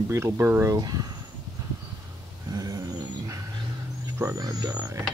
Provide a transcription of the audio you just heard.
Beetle burrow, and he's probably gonna die.